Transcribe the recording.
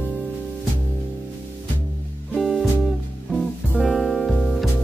(no speech)